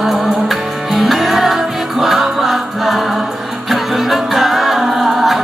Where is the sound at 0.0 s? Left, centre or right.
Centre.